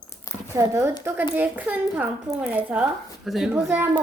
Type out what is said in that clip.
저도 똑같이 큰 방풍을 해서 기포를 한번.